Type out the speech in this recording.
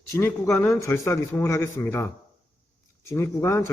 진입 구간은 절삭 이송을 하겠습니다. 진입 구간.